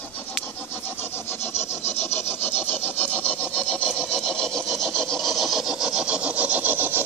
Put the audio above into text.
(no speech)